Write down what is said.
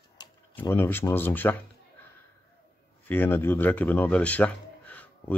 وهنا مفيش منظم شحن. في هنا ديود راكب هنا ده للشحن.